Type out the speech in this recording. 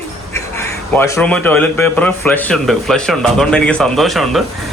Washroom, toilet paper, flush ഉണ്ട്. അതുകൊണ്ട് എനിക്ക് സന്തോഷമുണ്ട്.